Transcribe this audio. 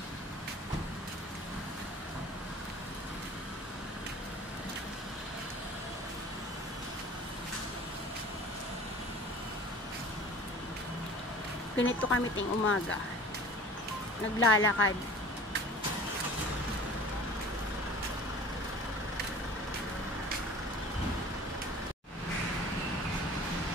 Ganito kami ting umaga. Naglalakad.